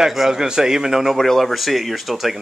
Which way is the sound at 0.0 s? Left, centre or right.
Centre.